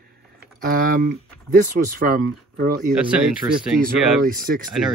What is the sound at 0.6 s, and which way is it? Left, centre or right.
Speech, right.